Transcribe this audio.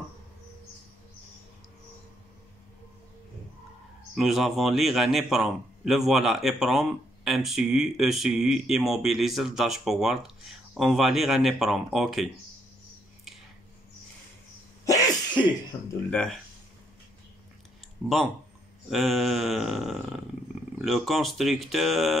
Nous avons lire un EPROM. Le voilà, EPROM, MCU, ECU, Immobilizer, Dashboard. On va lire un EPROM. Ok. الحمد لله. Bon, le constructeur.